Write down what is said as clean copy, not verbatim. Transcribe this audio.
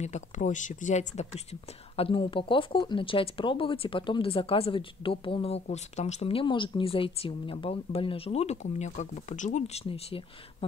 Мне так проще взять, допустим, одну упаковку, начать пробовать и потом дозаказывать до полного курса, потому что мне может не зайти. У меня больной желудок, у меня как бы поджелудочные все.